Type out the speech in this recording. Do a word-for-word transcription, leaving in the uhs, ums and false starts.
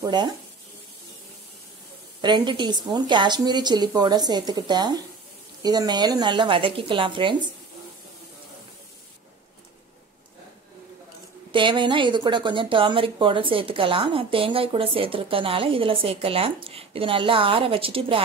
கூட ரெண்டு teaspoon Kashmiri chilli powder சேர்த்துக்கிட்டேன். இதை மேலே நல்லா வதக்கிக்கலாம் ஃப்ரெண்ட்ஸ். தேவைன்னா இது கூட கொஞ்சம் டர்மரிக் பவுடர் சேர்த்துக்கலாம். நான் தேங்காய் கூட சேர்த்துருக்கனால இதில் சேர்க்கலை. இது நல்லா ஆற வச்சுட்டு அப்புறம்.